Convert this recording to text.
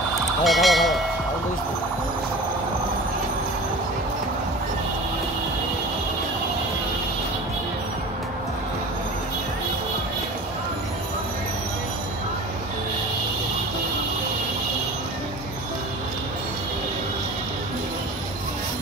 দাঁড়া দাঁড়া দাঁড়া, সাউন্ড this না।